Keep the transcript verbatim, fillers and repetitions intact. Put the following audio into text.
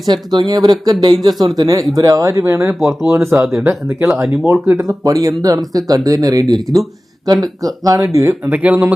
Sarath തുടങ്ങിയവരൊക്കെ danger സോണിൽ തന്നെ. ഇവരാര് വേണമെങ്കിലും പുറത്തു പോകാൻ സാധ്യതയുണ്ട്. എന്തൊക്കെയാണ് അനുമോൾക്ക് കിട്ടുന്ന പണി എന്താണെന്നൊക്കെ കണ്ടു തന്നെ അറിയേണ്ടി വരിക്കുന്നു, കണ്ട് കാണേണ്ടി വരും. എന്തൊക്കെയാണ് നമുക്ക്.